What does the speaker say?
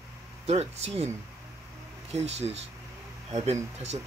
13 cases have been tested.